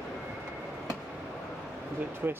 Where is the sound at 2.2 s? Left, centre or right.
Right.